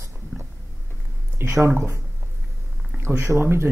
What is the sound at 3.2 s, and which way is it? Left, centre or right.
Speech, right.